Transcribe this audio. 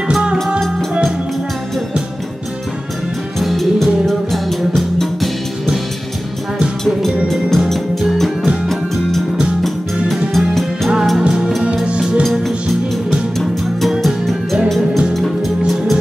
못했나도 이대로 가면 안 돼요. 가슴 시린 내.